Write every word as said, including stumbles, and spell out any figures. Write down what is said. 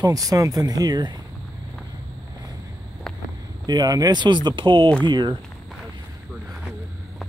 On something here. Yeah, and this was the pool here. That's pretty cool.